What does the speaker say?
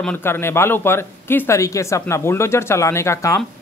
करने वालों पर किस तरीके से अपना बुलडोजर चलाने का काम।